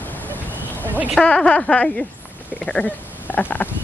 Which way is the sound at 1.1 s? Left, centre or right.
Centre.